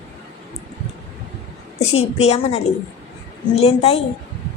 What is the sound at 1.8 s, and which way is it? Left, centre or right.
A woman's voice, left.